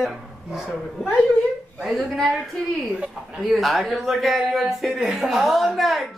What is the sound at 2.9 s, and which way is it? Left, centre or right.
Speech, centre.